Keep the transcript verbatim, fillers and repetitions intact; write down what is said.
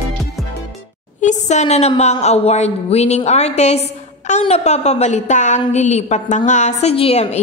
Isa na namang award-winning artist ang napapabalitaang lilipat na nga sa G M A.